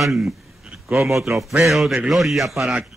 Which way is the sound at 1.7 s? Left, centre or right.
Centre.